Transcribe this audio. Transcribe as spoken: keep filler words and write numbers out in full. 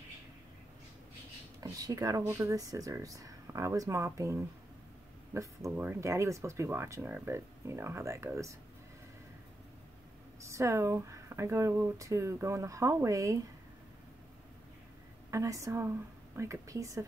And she got a hold of the scissors. I was mopping the floor, and Daddy was supposed to be watching her, but you know how that goes. So I go to go in the hallway, and I saw like a piece of